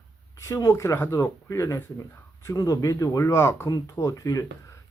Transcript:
치유목회를 하도록 훈련했습니다. 지금도 매주 월화, 금, 토, 주일.